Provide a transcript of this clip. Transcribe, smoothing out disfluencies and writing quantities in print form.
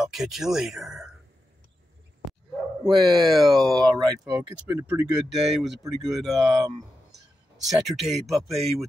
I'll catch you later. Well, all right, folk. It's been a pretty good day. It was a pretty good Saturday buffet with